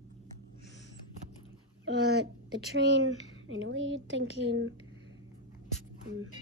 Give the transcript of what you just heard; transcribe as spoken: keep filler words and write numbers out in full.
Uh, the train, I know what you're thinking. Mm.